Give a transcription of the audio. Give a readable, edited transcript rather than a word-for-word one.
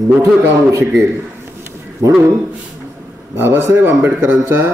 मोठं काम होऊ शकेल. म्हणून बाबासाहेब आंबेडकरांचा.